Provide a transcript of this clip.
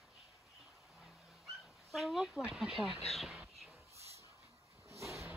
But I love black macaques.